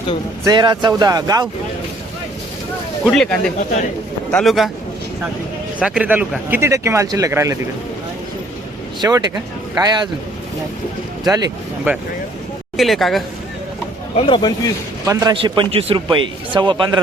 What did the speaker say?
13-14. गाव कुठले कांदे? तालुका? साक्री तालुका. किती टक्के माल शिल्लक राहिला तिकडे? शेवट आहे का? काय अजून झाले? बर, केले का ग? 1525. 1525 रुपये, 15.25.